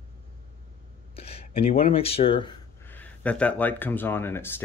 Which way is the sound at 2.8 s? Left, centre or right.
Centre.